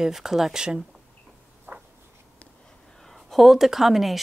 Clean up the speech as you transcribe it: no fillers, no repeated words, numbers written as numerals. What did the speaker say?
Collection. Hold the combination.